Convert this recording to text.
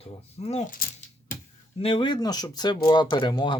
Ну, не видно, щоб це була перемога.